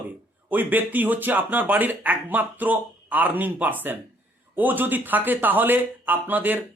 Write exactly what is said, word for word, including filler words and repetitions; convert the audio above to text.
ওই ব্যক্তি হচ্ছে আপনার বাড়ির একমাত্র আর্নিং পার্সন। ও যদি থাকে তাহলে আপনাদের।